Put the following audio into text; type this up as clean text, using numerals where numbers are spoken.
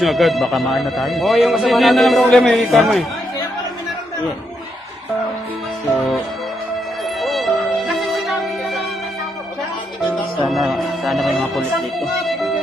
Agad. Baka maano tayo. Oh, yung kasama Hindi na lang problema yung karma eh. Yeah. So, sana may mga pulis dito.